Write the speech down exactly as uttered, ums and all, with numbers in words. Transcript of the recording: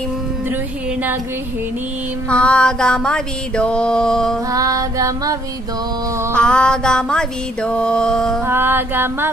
द्रुहिणगृहिणीम्। आगमविदो। आगमविदो। आगमविदो। आगम।